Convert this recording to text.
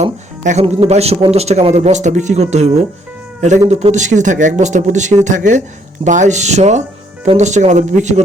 এখন কিন্তু 2250 টাকা আমাদের বস্তা বিক্রি করতে হইব। এটা কিন্তু 25 কেজি থাকে, এক বস্তায় 25 কেজি থাকে, 2250 টাকা আমাদের বিক্রি করতে।